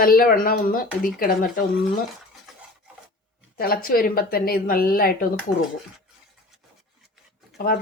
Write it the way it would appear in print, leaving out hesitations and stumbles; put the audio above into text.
നല്ലവണ്ണം ഒന്ന് ഇതിൽ കിടന്നിട്ട് ഒന്ന് തിളച്ച് വരുമ്പോൾ തന്നെ ഇത് നല്ലതായിട്ടൊന്ന് കുറുകും. അപ്പോൾ.